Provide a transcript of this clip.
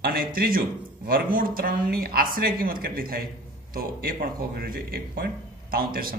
અને ત્રીજું, વર્ગમૂળ 3ની આશરે કિંમત કેટલી થાય? તો એ પણ ખબર હોવી જોઈએ, 1.73.